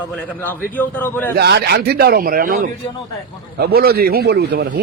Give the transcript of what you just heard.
બોલે કે આ વિડીયો ઉતારો બોલે. એટલે આનથી જ દાડો મરે આમ. વિડીયો ન ઉતારે. હવે બોલો જી, હું બોલવું તમારે? હું?